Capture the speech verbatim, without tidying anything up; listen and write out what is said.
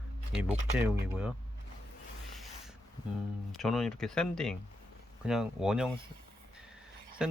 이 목재용이고요. 음, 저는 이렇게 샌딩, 그냥 원형.